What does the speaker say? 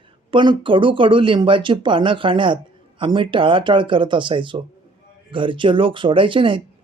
पण कडू कडू लिंबाची पानं खाण्यात आम्ही टाळाटाळ करत असायचो. घरचे लोक सोडायचे नाहीत.